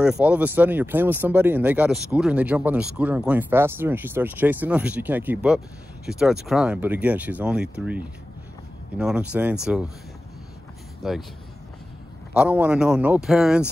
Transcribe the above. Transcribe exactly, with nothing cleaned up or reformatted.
If all of a sudden you're playing with somebody and they got a scooter and they jump on their scooter and going faster and she starts chasing them and she can't keep up, she starts crying. But again, she's only three. You know what I'm saying? So, like, I don't wanna know no parents.